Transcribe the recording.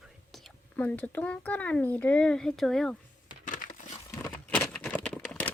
볼게요. 먼저 동그라미를 해줘요.